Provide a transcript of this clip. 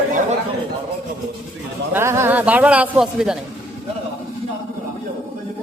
হ্যাঁ হ্যাঁ হ্যাঁ, বারবার আসবো, অসুবিধা নেই।